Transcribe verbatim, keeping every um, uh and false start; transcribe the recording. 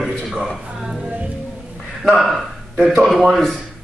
Be to God. Now, the third one is.